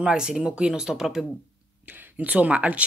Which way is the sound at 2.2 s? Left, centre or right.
Right.